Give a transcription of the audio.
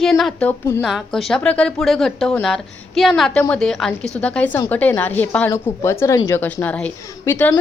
हे नातं पुन्हा कशा प्रकारे पुढे घट्ट होणार की या नात्यामध्ये आणखी सुद्धा काही संकट येणार, हे पाहणं खूपच रंजक असणार आहे. मित्रांनो.